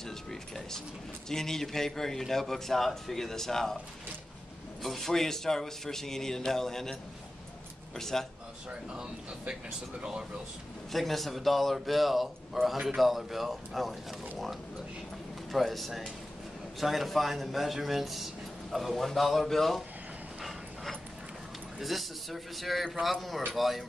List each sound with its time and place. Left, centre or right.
0.0 s a man's voice: centre
4.8 s a man's voice: centre
10.9 s a man's voice: centre
15.5 s a man's voice: centre
21.7 s a man's voice: centre